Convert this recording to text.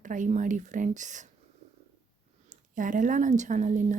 Try ಮಾಡಿ friends. ಯಾರೆಲ್ಲ ನನ್ನ ಚಾನಲನ್ನು